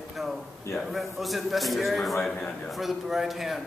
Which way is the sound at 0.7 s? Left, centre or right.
Centre.